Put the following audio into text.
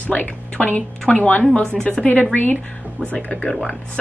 Like 2021 most anticipated read was like a good one.